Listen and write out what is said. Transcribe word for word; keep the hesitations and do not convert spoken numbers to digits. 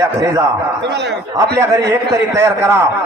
घरी जा, आपल्या घरी एक तरी तयार करा.